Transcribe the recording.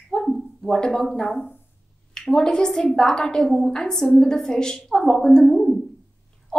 What about now? What if you sit back at your home and swim with the fish or walk on the moon?